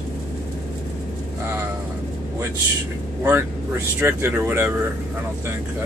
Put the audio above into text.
Which weren't restricted or whatever, I don't think.